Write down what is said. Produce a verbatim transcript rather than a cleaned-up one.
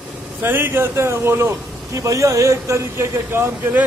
सही कहते हैं वो लोग कि भैया एक तरीके के काम के लिए।